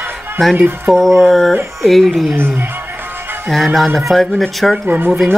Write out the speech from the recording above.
94.80. And on the 5-minute chart, we're moving